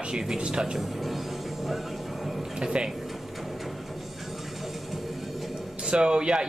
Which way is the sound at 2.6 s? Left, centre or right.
Centre.